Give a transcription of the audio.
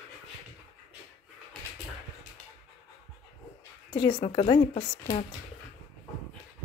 Интересно, когда они поспят?